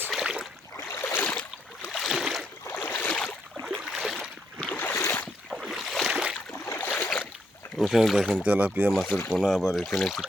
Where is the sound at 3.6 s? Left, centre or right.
Centre.